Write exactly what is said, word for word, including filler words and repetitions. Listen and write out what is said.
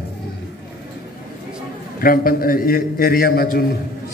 ग्राम एरियामा जुन।